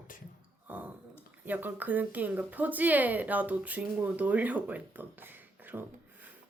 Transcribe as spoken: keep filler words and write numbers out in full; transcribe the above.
같아요. 아, 약간 그 느낌인가? 표지에라도 주인공을 넣으려고 했던 그런.